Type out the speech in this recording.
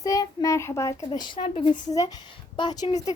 Merhaba arkadaşlar. Bugün size bahçemizde